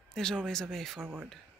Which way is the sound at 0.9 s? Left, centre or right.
Right.